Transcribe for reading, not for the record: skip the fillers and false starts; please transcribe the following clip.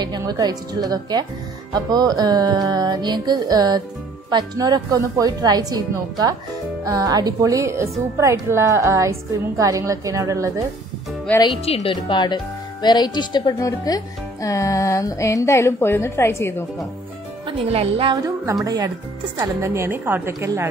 ഞങ്ങൾ കഴിച്ചിട്ടുള്ളതൊക്കെ. അപ്പോൾ നിങ്ങൾക്ക് പറ്റുന്നവരൊക്കെ ഒന്ന് പോയി ട്രൈ ചെയ്ത് നോക്കുക. അടിപൊളി സൂപ്പറായിട്ടുള്ള ഐസ്ക്രീമും കാര്യങ്ങളൊക്കെയാണ് അവിടെ ഉള്ളത്. വെറൈറ്റി ഉണ്ട് ഒരുപാട്. വെറൈറ്റി ഇഷ്ടപ്പെടുന്നവർക്ക് എന്തായാലും പോയി ഒന്ന് ട്രൈ ചെയ്ത് നോക്കുക. അപ്പം നിങ്ങളെല്ലാവരും നമ്മുടെ ഈ അടുത്ത സ്ഥലം തന്നെയാണ് കോട്ടക്കലിലാണ്.